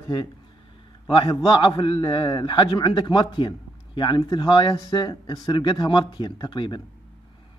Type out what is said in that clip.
راح يتضاعف الحجم عندك مرتين، يعني مثل هاي هسه يصير بقدها مرتين تقريبا.